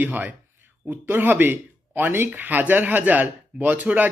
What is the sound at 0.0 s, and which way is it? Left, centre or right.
Speech, right.